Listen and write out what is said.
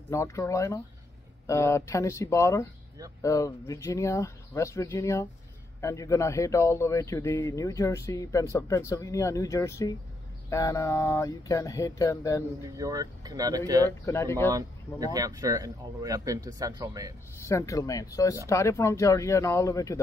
North Carolina, Tennessee border, Virginia, West Virginia, and you're gonna hit all the way to the New Jersey, Pennsylvania, New Jersey, and you can hit and then New York, Connecticut, Vermont, New Hampshire, and all the way up into central Maine. Central Maine. So it started from Georgia and all the way to the